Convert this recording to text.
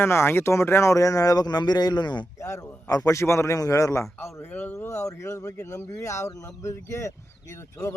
ಹಂಗೆ ತೊಗೊಂಬಿಟ್ರೆ ಅವ್ರು ಏನು ಹೇಳ್ಬೇಕು, ನಂಬಿರೇ ಇಲ್ಲ ನೀವು? ಯಾರು? ಅವ್ರ ಪಕ್ಷಿ ಬಂದ್ರೆ ನಿಮ್ಗೆ ಹೇಳಲ್ಲ. ಅವ್ರು ಹೇಳಿದ್ರು, ಅವ್ರು ಹೇಳೋದ್ ಬಗ್ಗೆ ನಂಬಿವಿ. ಅವ್ರು ನಂಬಿದಕ್ಕೆ ಇದು ಚಲೋ.